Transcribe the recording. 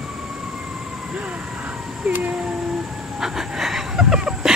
Yeah.